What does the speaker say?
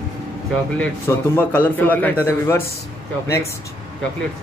Chocolate. So ತುಂಬ colourful ಆಗಿ ಕಾಣ್ತದೆ viewers. Next. Chocolate.